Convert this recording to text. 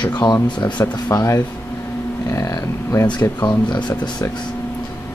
Columns I've set to 5, and landscape columns I've set to 6.